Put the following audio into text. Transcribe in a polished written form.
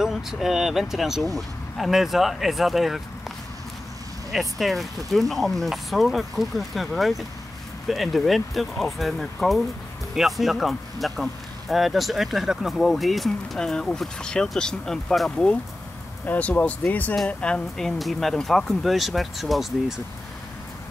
Winter en zomer. En is het eigenlijk te doen om een solar cooker te gebruiken in de winter of in een koude? Ja, dat kan. Dat kan. Dat is de uitleg dat ik nog wou geven over het verschil tussen een parabool zoals deze en een die met een vacuümbuis werkt zoals deze.